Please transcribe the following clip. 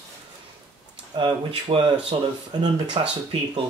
which were sort of an underclass of people.